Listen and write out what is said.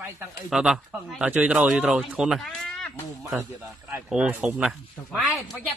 តោះតោះតោះជួយត្រូជួយត្រូធំណាស់ មូម៉ាទៀតក្តៅ អូធំណាស់ ម៉ែប្រយ័ត្ន។